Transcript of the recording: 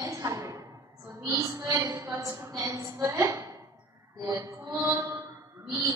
Is 100. So V square equals to 10 square. Therefore, V.